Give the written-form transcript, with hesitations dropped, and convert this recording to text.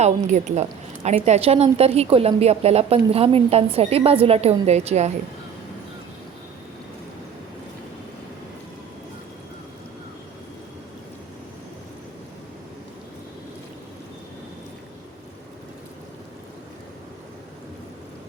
लावून घेतलं आणि त्याच्यानंतर ही कोलंबी आपल्याला 15 मिनिटांसाठी बाजूला ठेवून द्यायची आहे.